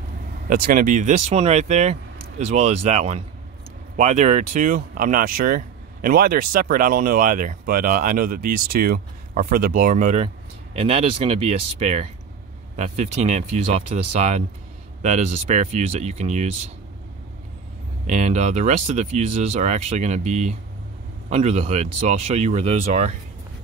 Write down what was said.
That's going to be this one right there, as well as that one. Why there are two, I'm not sure. And why they're separate, I don't know either. But I know that these two are for the blower motor. And that is going to be a spare. That 15 amp fuse off to the side, that is a spare fuse that you can use. And the rest of the fuses are actually going to be under the hood. So I'll show you where those are.